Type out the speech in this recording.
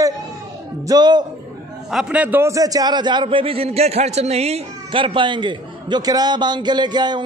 जो अपने 2 से 4 हजार रुपये भी जिनके खर्च नहीं कर पाएंगे, जो किराया मांग के लेके आए होंगे।